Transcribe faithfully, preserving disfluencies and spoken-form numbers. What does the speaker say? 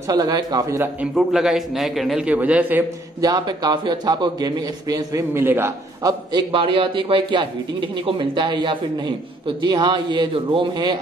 अच्छा लगा है, काफ़ी ज़्यादा इंप्रूव लगा है इस नए कर्नेल की वजह से, जहाँ पे काफ़ी अच्छा आपको गेमिंग एक्सपीरियंस भी मिलेगा। अब एक बारी आती है कि भाई क्या हीटिंग देखने को मिलता है या फिर नहीं, तो जी हाँ, ये जो रोम है।